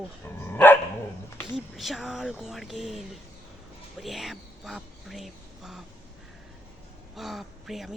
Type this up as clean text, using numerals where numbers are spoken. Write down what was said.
কি বিশাল গোয়ার গেল, ওরে বাপরে বাপ, বাপরে। আমি।